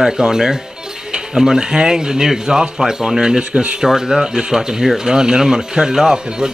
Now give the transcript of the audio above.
Back on there. I'm going to hang the new exhaust pipe on there, and it's going to start it up just so I can hear it run. And then I'm going to cut it off because we're